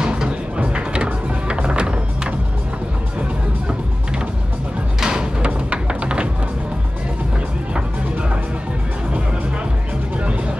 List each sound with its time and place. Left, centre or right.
0.0 s music: right
5.0 s a sound: centre
5.5 s music: right